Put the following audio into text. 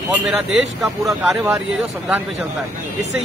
और मेरा देश का पूरा कार्यभार ये जो संविधान पे चलता है। इससे।